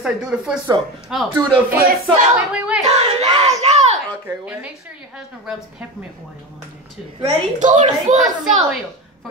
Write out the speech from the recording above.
Say, do the foot soak. Oh. Do the foot soak. Wait, wait, wait. Okay, wait. And make sure your husband rubs peppermint oil on there too. Ready? Do the foot soak. Peppermint oil.